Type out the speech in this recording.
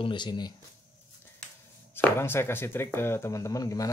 Di sini. Sekarang saya kasih trik ke teman-teman gimana.